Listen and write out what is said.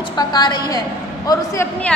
पका रही है और उसे अपनी।